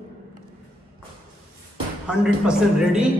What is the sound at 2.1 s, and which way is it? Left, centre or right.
Speech, centre.